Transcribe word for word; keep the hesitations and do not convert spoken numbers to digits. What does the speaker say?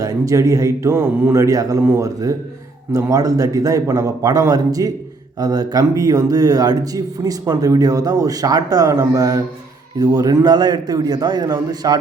அஞ்சு அடி ஹைட்டும் மூணு அடி அகலமும் வருது. இந்த மாடல் தட்டி தான் இப்போ நம்ம படம் வரைஞ்சி அந்த கம்பியை வந்து அடித்து ஃபினிஷ் பண்ணுற வீடியோவை தான் ஒரு ஷார்ட்டாக நம்ம இது ஒரு ரெண்டு நாளாக எடுத்த வீடியோ தான். இதை நான் வந்து ஷார்ட்.